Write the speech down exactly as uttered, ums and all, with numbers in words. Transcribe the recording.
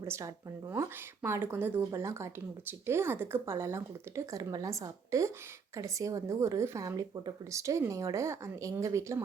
Start பண்ணுவோம். மாடுக்கு வந்து தூபெல்லாம் காட்டி முடிச்சுட்டு அதுக்கு பழம்லாம் கொடுத்துட்டு கரும்பெல்லாம் சாப்பிட்டு கடைசியாக வந்து ஒரு ஃபேமிலி ஃபோட்டோ பிடிச்சிட்டு இன்னையோட அந் எங்கள் வீட்டில்.